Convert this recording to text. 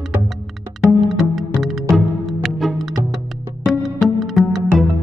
(no speech)